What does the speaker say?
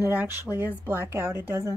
It actually is blackout. It doesn't.